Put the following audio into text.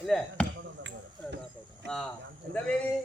അല്ലേ? ആ, എന്താ പേര്?